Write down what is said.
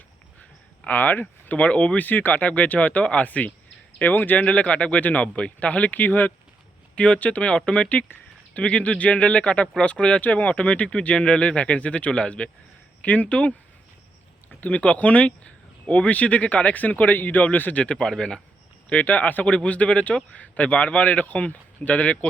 আর তোমার ওবিসির cut off গেছে হয়তো 80 এবং জেনারেলে কাট অফ গেছে 90। তাহলে কী হচ্ছে? তুমি অটোমেটিক তুমি কিন্তু জেনারেলে cut off cross করে যাচ্ছ এবং অটোমেটিক তুমি জেনারেলের ভ্যাকেন্সিতে চলে আসবে। কিন্তু তুমি কখনোই ওবিসি থেকে কারেকশন করে ইডব্লিউএসে যেতে পারবে না। তো এটা আশা করি বুঝতে পেরেছো। তাই বারবার এরকম যাদের।